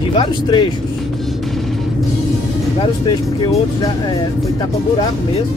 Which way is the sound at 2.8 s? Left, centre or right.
Centre.